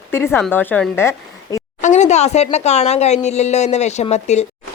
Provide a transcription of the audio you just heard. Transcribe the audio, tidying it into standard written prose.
ഒത്തിരി സന്തോഷമുണ്ട്. അങ്ങനെ ദാസേട്ടനെ കാണാൻ കഴിഞ്ഞില്ലല്ലോ എന്ന വിഷമത്തിൽ.